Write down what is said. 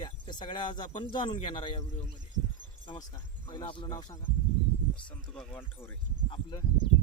ते सगळ्या आज आपण जाणून घेणार आहे या व्हिडिओमध्ये. नमस्कार, पहिलं आपलं नाव सांगा. संत भगवान ठोरे. आपलं?